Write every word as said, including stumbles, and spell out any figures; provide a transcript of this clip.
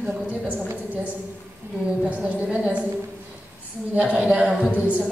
D'un côté, parce qu'en fait c'était assez, le personnage d'Evan est assez similaire, enfin, il a un peu des